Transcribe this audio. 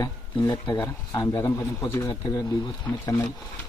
3 লাখ টাকার। আমি বেতন পাইতাম 25,000 টাকা করে 2 বছর আমি চেন্নাই।